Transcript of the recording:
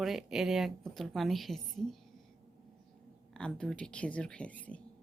পরে এর এক বোতল পানি খেয়েছি আর দুইটি খেজুর খেয়েছি।